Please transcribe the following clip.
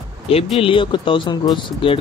எப்படி லியோக்கு 1000 cross great.